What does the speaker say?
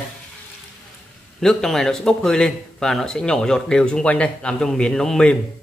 Nước trong này nó sẽ bốc hơi lên và nó sẽ nhỏ giọt đều xung quanh đây, làm cho miến nó mềm.